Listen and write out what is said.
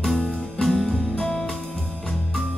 (no speech)